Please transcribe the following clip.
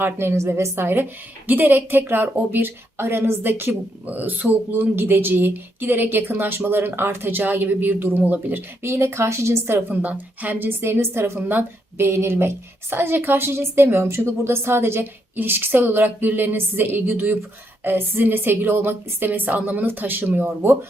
Partnerinizle vesaire. Giderek tekrar o bir aranızdaki soğukluğun gideceği, giderek yakınlaşmaların artacağı gibi bir durum olabilir. Ve yine karşı cins tarafından, hemcinsleriniz tarafından beğenilmek. Sadece karşı cins demiyorum çünkü burada sadece ilişkisel olarak birilerinin size ilgi duyup sizinle sevgili olmak istemesi anlamını taşımıyor bu.